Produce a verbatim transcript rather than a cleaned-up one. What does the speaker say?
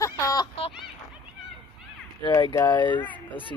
Alright, guys. I'll see.